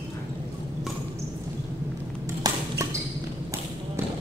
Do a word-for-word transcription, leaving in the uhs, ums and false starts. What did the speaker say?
(no speech)